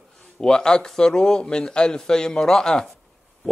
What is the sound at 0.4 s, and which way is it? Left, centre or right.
A man's voice, centre.